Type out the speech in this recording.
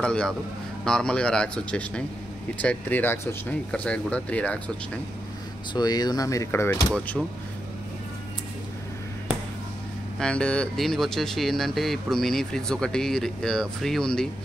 Model కాదు, నార్మల్గా racks వచ్చేసినాయి. ఇటు సైడ్ 3 ర్యాక్స్ వచ్చినాయి, ఇక్కడ సైడ్ కూడా 3 ర్యాక్స్ వచ్చినాయి. సో ఏదున్నా మీరు ఇక్కడ పెట్టుకోవచ్చు. అండ్ దీనికి వచ్చేసి ఏంటంటే ఇప్పుడు మినీ ఫ్రిడ్జ్ ఒకటి ఫ్రీ ఉంది.